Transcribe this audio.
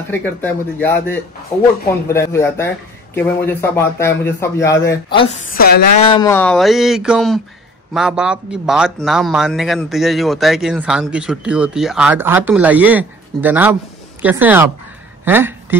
नखरे करता है, मुझे याद है, ओवर कॉन्फिडेंस हो जाता है कि भाई मुझे सब आता है, मुझे सब याद है। अस्सलाम वालेकुम। माँ बाप की बात ना मानने का नतीजा ये होता है कि इंसान की छुट्टी होती है। आज हाथ मिलाइए जनाब, कैसे हैं आप? हैं ठीक।